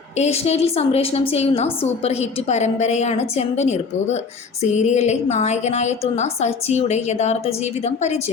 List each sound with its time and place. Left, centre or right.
0.2 s a woman's voice: left